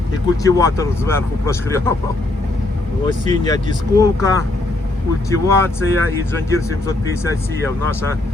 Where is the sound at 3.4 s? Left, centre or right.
Centre.